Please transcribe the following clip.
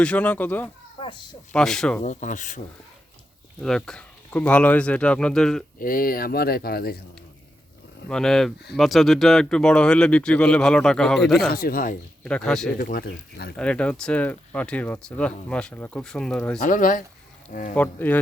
200 না কত? 500। 500। 500। যাক, খুব ভালো হয়েছে এটা আপনাদের। এই আমার এই পাড়া দেখে। মানে বাচ্চা দুইটা একটু বড় হলে বিক্রি করলে ভালো টাকা হবে, তাই না? খাসি ভাই। এটা খাসি। এটা পাঠি। আর এটা হচ্ছে পাঠির বাচ্চা। বাহ, মাশাআল্লাহ, খুব সুন্দর হয়েছে। ভালো ভাই।